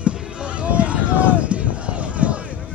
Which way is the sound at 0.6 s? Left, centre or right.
Right.